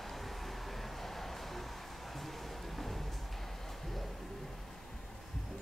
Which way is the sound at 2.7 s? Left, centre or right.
Centre.